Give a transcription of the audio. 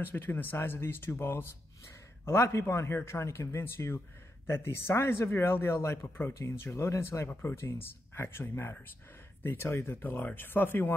Between the size of these two balls. A lot of people on here are trying to convince you that the size of your LDL lipoproteins, your low-density lipoproteins, actually matters. They tell you that the large fluffy